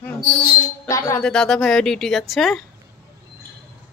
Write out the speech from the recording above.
আমাদের দাদা ভাইও ডিউটি যাচ্ছে।